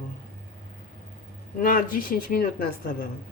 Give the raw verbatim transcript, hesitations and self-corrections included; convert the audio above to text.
Na dziesięć minut nastawiam.